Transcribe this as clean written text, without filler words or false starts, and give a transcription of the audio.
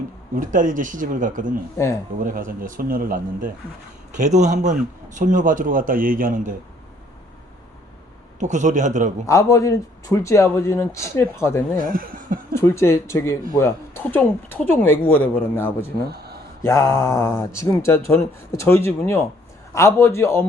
우리 딸이 이제 시집을 갔거든요. 예. 요번에 가서 이제 손녀를 낳는데 걔도 한번 손녀 봐주러 갔다 얘기하는데 또 그 소리 하더라고. 아버지는 졸제 아버지는 친일파가 됐네요. 졸제 저기 뭐야 토종 외국어 돼버렸네 아버지는. 야 지금 진짜 저는 저희 집은요 아버지 엄.